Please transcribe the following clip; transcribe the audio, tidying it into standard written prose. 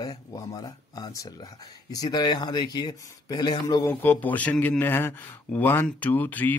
है वो हमारा आंसर रहा। इसी तरह यहाँ देखिए, पहले हम लोगों को पोर्शन गिनने हैं 1 2 3।